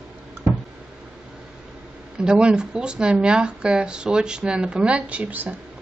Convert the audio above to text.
Довольно вкусная, мягкая, сочная, напоминает чипсы.